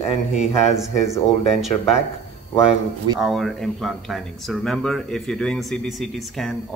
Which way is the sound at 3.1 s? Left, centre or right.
Centre.